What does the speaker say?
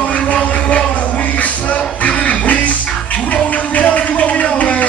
Rolling, rolling, we slept in peace. Rolling, rolling, rolling.